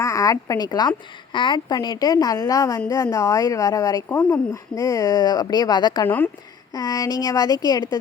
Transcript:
Add பண்ணிக்கலாம். Add பண்ணிவிட்டு நல்லா வந்து அந்த ஆயில் வர வரைக்கும் நம்ம வந்து அப்படியே வதக்கணும். நீங்கள் வதக்கி எடுத்தது.